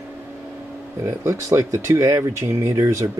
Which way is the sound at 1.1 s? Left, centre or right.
Right.